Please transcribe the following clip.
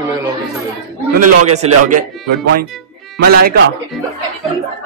मैंने लॉ कैसे ले? तूने लॉ कैसे लिया? Okay, good point. Malaika.